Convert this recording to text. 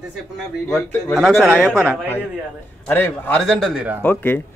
అన్న ఒకసారి హాయ్ చెప్పనా? అరే హారిజంటల్ తీరా. ఓకే.